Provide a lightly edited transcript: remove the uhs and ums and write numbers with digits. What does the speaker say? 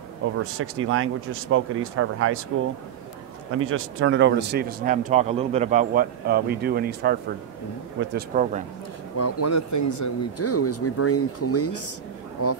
Over 60 languages spoke at East Hartford High School. Let me just turn it over to Cephas and have him talk a little bit about what we do in East Hartford with this program. Well, one of the things that we do is we bring police.